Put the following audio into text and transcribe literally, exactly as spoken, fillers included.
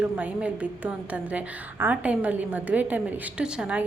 ಮೈ ಮೇಲೆ ಬಿತ್ತು ಅಂತಂದರೆ ಆ ಟೈಮಲ್ಲಿ, ಮದುವೆ ಟೈಮಲ್ಲಿ ಎಷ್ಟು ಚೆನ್ನಾಗಿ.